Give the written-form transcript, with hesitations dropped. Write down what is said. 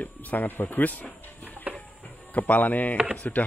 Sangat bagus. Kepalanya sudah.